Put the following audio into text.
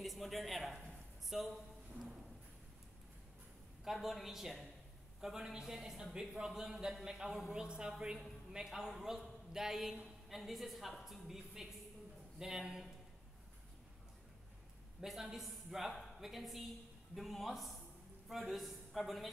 This modern era. So, carbon emission. Carbon emission is a big problem that make our world suffering, make our world dying, and this is have to be fixed. Then, based on this graph, we can see the most produced carbon emission.